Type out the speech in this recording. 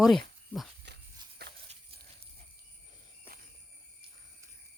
വാ.